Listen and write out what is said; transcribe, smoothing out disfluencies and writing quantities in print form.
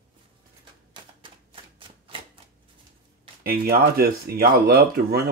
And y'all love to run